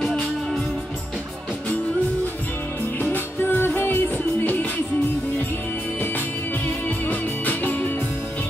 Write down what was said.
तू है तो है इसमें जिंदगी।